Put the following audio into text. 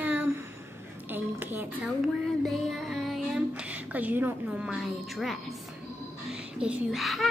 And you can't tell where I am because you don't know my address. If you